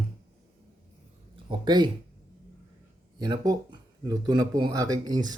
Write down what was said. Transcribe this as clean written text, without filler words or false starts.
Okay. Yan na po. Luto na po ang aking.